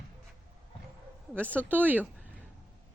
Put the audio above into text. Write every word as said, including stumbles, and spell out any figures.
Висотою.